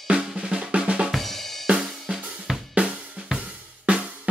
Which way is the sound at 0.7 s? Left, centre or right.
Right.